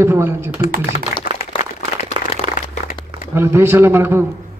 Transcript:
వాళ్ళని చెప్పి తెలిసింది. వాళ్ళ దేశంలో మనకు.